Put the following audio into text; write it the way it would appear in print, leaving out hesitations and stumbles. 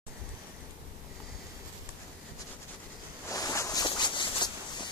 (no speech)